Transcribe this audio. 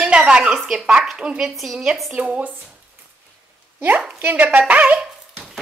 Kinderwagen ist gepackt und wir ziehen jetzt los. Ja, gehen wir bye-bye.